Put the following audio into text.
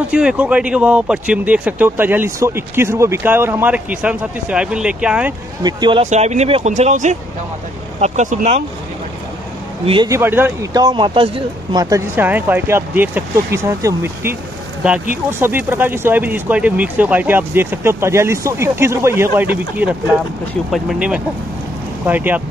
एक और क्वालिटी के भाव पर्ची में देख सकते हो 4321 रुपये बिका है। और हमारे किसान साथी सोयाबीन लेके आए हैं, मिट्टी वाला सोयाबीन है भैया। कौन से गांव से? आपका शुभ नाम? विजय जी पाटीदार, इटावा माता जी से आए। क्वालिटी आप देख सकते हो किसान से मिट्टी दागी और सभी प्रकार की सोयाबीन इस क्वालिटी मिक्स है। क्वालिटी आप देख सकते हो 4321 रुपये यह क्वालिटी बिकी रतलाम कृषि उपज मंडी में। क्वालिटी आप।